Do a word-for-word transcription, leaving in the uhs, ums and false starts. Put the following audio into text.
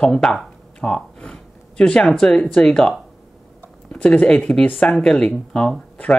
通道啊，就像这这一个，这个是 A T P 三个零啊。